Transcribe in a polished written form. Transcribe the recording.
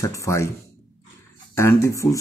At 5 and the full.